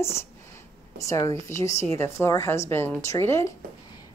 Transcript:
So if you see, the floor has been treated.